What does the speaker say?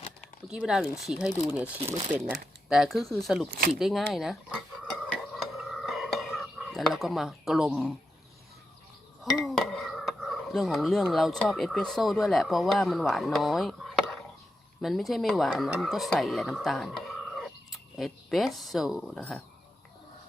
เมื่อกี้เวลาหลินฉีกให้ดูเนี่ยฉีกไม่เป็นนะ แต่คือสรุปฉีกได้ง่ายนะ แล้วเราก็มากลม โอ้ เรื่องของเรื่องเราชอบเอสเปรสโซ่ด้วยแหละ เพราะว่ามันหวานน้อย มันไม่ใช่ไม่หวานนะ มันก็ใส่แหละน้ำตาล เอสเปรสโซ่นะคะ